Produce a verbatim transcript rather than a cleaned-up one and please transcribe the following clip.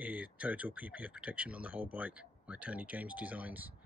Is total P P F protection on the whole bike by Tony James Designs.